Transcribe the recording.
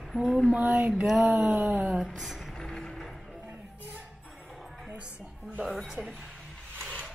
Oh my God. Evet. Neyse, bunu da örtelim.